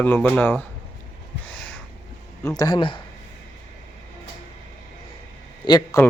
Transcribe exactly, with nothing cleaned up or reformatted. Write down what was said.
નું બનાવવા તો હે ને એક કલર.